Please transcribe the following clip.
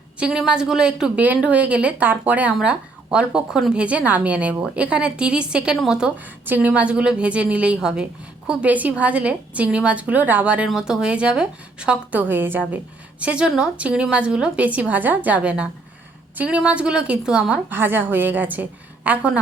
চিংড়ি মাছগুলো একটু বেন্ড হয়ে গেলে তারপরে আমরা অল্পক্ষণ ভেজে নামিয়ে নেব। এখানে 30 সেকেন্ড মতো চিংড়ি মাছগুলো ভেজে নিলেই হবে। খুব বেশি ভাজলে চিংড়ি মাছগুলো রাবারের মতো হয়ে যাবে, শক্ত হয়ে যাবে। সেজন্য চিংড়ি মাছগুলো বেশি ভাজা যাবে না। চিংড়ি মাছগুলো কিন্তু আমার ভাজা হয়ে গেছে। এখন।